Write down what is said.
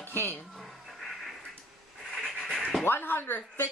Can. 150.